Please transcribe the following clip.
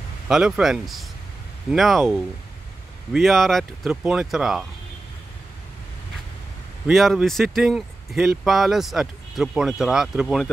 Hello friends, now we are at Tripunithura. We are visiting Hill Palace at Tripunithura.